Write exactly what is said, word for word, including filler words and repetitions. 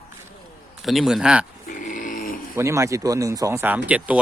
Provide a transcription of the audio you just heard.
ตัวนี้หมื่นห้า วันนี้มากี่ตัวหนึ่งสองสามเจ็ดตัว